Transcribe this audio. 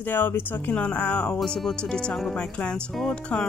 Today I'll be talking on how I was able to detangle my client's old